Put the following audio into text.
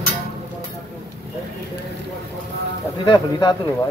Tadi saya beli satu loh, Pak.